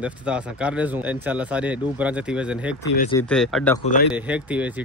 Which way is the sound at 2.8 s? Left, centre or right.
Left.